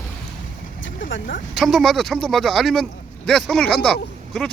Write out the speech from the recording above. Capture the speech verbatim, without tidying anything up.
참돔 맞나? 참돔 맞아, 참돔 맞아. 아니면 내 성을 간다. 그렇지.